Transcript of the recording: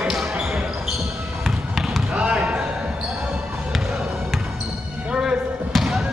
Service.